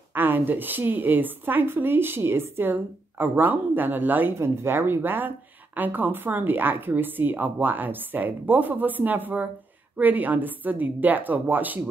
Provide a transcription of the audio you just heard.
And she is, thankfully, she is still around and alive and very well, and confirmed the accuracy of what I've said. Both of us never really understood the depth of what she